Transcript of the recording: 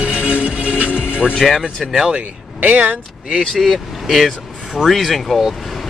We're jamming to Nelly, and the AC is freezing cold.